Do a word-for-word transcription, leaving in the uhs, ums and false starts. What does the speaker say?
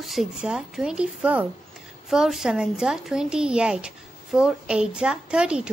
Six are twenty-four, four sevens are twenty-eight, four eights are thirty-two.